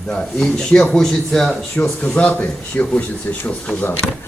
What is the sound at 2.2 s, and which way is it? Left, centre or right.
Speech, left.